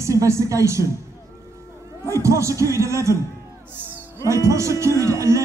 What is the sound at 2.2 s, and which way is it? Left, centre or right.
Music, right.